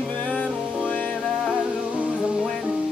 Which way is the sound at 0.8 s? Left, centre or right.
Left.